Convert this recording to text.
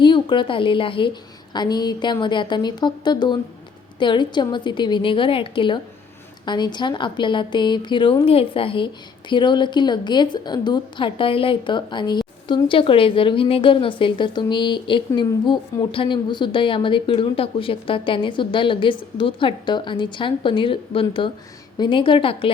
उकळत आलेलं आहे आणि त्यामध्ये आता मी फक्त 2 ते 2.5 चम्मच इथे व्हिनेगर ॲड केलं आणि छान आपल्याला ते फिरवून घ्यायचं आहे. फिरवलं की लगेच दूध फाटायला येतं. आणि तुमच्याकडे जर व्हिनेगर नसेल तर तुम्ही एक निंबू, मोठा निंबूसुद्धा यामध्ये पिळून टाकू शकता, त्याने सुद्धा लगेच दूध फाटतं आणि छान पनीर बनतं. व्हिनेगर टाकल्या.